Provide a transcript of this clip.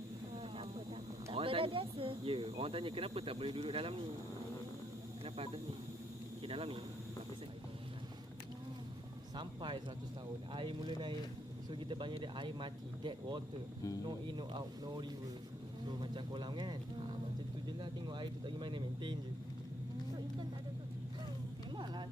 Oh, tak apa, tak apa. Tak apa, dah Orang tanya, biasa. Ya, orang tanya kenapa tak boleh duduk dalam ni? Kenapa atas ni? Okey, dalam ni lapisan air bawah tanah. Sampai 100 tahun air mula naik. So kita panggil dia air mati, dead water. No in, no out, no river. So macam kolam kan. Ha, macam tu je lah, tengok air tu tak pergi mana, maintain je. So ikan tak ada tu. Memanglah.